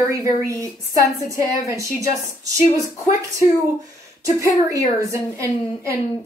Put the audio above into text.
Very, very sensitive, and she was quick to pin her ears and